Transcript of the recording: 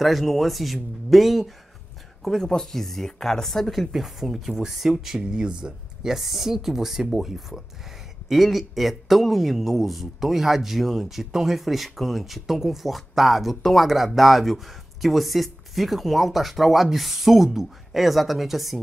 Traz nuances bem... Como é que eu posso dizer, cara? Sabe aquele perfume que você utiliza e assim que você borrifa, ele é tão luminoso, tão irradiante, tão refrescante, tão confortável, tão agradável, que você fica com um alto astral absurdo. É exatamente assim.